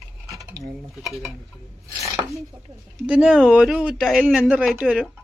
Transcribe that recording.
ഇതിന് ഒരു ടൈലിന് എന്ത് റേറ്റ് വരും?